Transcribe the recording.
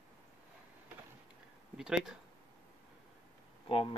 Bitrate.